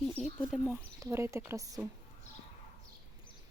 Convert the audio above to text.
І будемо творити красу.